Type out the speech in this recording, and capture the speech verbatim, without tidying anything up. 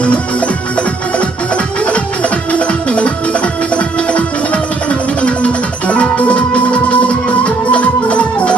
(no speech)